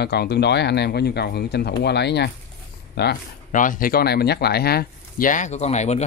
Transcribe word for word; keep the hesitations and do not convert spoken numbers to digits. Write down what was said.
Còn tương đối, anh em có nhu cầu thì tranh thủ qua lấy nha. Đó. Rồi thì con này mình nhắc lại ha, giá của con này bên cửa.